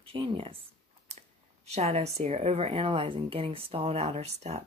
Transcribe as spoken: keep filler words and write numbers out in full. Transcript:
Genius. Shadow Seer, overanalyzing, getting stalled out or stuck.